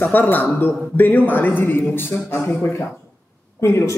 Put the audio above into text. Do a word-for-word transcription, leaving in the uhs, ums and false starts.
Sta parlando bene o male di Linux anche in quel caso. Quindi lo si